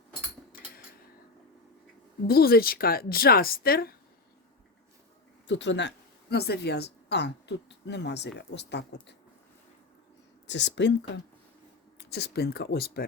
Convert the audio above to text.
Блузочка Джастер. Тут вона на зав'яз. А, тут нема зав'яз. Ось так от. Це спинка. Це спинка, ось.